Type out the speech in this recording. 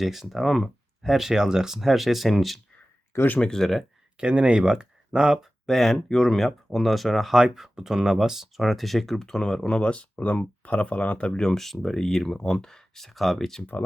Tamam mı? Her şeyi alacaksın. Her şey senin için. Görüşmek üzere. Kendine iyi bak. Ne yap? Beğen, yorum yap. Ondan sonra hype butonuna bas. Sonra teşekkür butonu var, ona bas. Oradan para falan atabiliyormuşsun böyle 20, 10 işte kahve için falan.